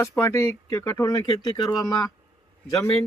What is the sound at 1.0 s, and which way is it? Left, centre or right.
Speech, left.